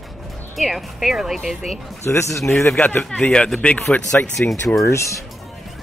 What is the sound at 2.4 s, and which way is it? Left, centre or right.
A man's voice, centre.